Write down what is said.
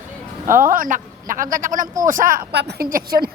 Oo, nakagat ako ng pusa. Papa-injection.